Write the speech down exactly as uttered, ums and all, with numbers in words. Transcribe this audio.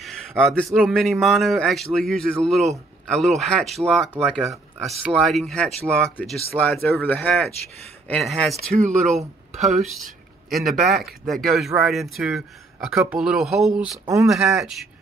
Uh, this little mini mono actually uses a little a little hatch lock, like a, a sliding hatch lock that just slides over the hatch, and it has two little posts in the back that goes right into a couple little holes on the hatch.